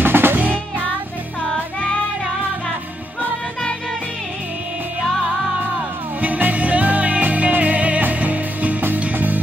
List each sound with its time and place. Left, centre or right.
0.0 s music: right
0.4 s music: right
6.2 s music: right